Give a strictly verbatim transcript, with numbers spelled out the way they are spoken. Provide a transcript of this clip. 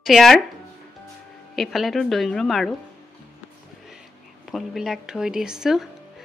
Chair, এইফালেতো drawing room আৰু ফুলবিলাক থৈ দিছোঁ।